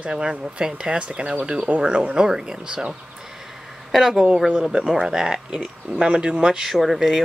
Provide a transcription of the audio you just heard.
I learned were fantastic, and I will do over and over and over again. So, and I'll go over a little bit more of that. I'm going to do much shorter videos.